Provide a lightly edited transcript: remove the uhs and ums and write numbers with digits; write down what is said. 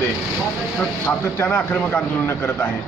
तर सातत्यानं आक्रमक आंदोलनं करत आहे.